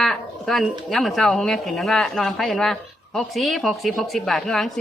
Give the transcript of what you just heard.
ตอนยามมื้อเช้าของแม่ขึ้นนั้นว่าน้องลำไพกันว่า60 60 60 บาทคือว่าจั่ง